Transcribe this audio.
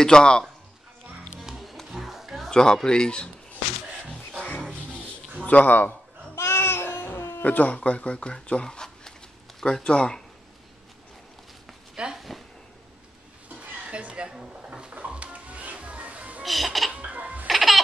坐好，坐好，please。坐好，快坐好，乖乖乖，坐好，乖坐好。来，开始了。